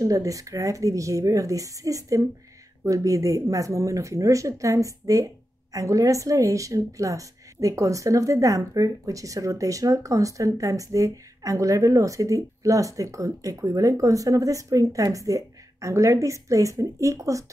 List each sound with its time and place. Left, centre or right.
0.0 s speech: right